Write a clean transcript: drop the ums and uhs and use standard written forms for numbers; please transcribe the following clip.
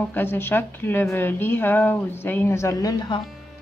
وكذا شكل ليها وازاي نظللها.